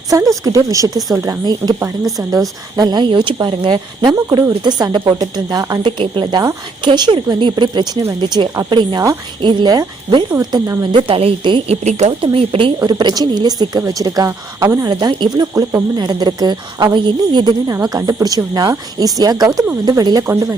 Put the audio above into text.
சந்தோஷ் கிட்ட விஷயத்த சொல்றாங்க. இங்க பாருங்க சந்தோஷ், நல்லா யோசிச்சு பாருங்க, நம்ம கூட ஒருத்தர் சண்டை போட்டுட்டு இருந்தா அந்த கேப்ல தான் கேஷியருக்கு வந்து இப்படி பிரச்சனை வந்துச்சு அப்படின்னா இதுல வேற ஒருத்தன் தான் வந்து தலையிட்டு இப்படி கௌதம இப்படி ஒரு பிரச்சனையில சிக்க வச்சிருக்கான். அவனாலதான் இவ்வளவு குழப்பமும் நடந்திருக்கு. அவன் என்ன ஏதுன்னு நாம கண்டுபிடிச்சோம்னா ஈஸியா கௌதம வந்து வெளியில கொண்டு